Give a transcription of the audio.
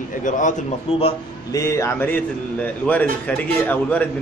الإجراءات المطلوبة لعملية الوارد الخارجي أو الوارد من.